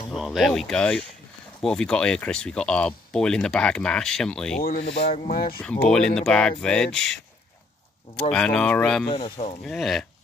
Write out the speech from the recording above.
Oh, there we go. What have we got here, Chris? We got our boil in the bag mash, haven't we? Boil in the bag mash. Boil in the bag veg. And our, yeah.